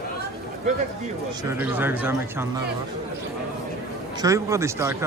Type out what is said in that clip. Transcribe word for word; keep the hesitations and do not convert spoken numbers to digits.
Şöyle güzel güzel mekanlar var. Köy bu kadar işte arkadaşlar.